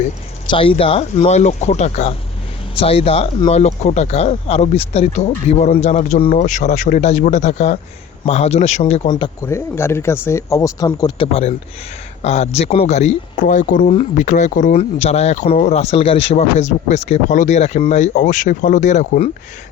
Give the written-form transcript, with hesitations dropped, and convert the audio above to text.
চাহিদা 9 লক্ষ টাকা। চাহিদা 9 লক্ষ টাকা। আরও বিস্তারিত বিবরণ জানার জন্য সরাসরি ড্যাশবোর্ডে থাকা মহাজনের সঙ্গে কন্ট্যাক্ট করে গাড়ির কাছে অবস্থান করতে পারেন। আর যে কোনো গাড়ি ক্রয় করুন, বিক্রয় করুন, যারা এখনও রাসেল গাড়ি সেবা ফেসবুক পেজকে ফলো দিয়ে রাখেন নাই, অবশ্যই ফলো দিয়ে রাখুন।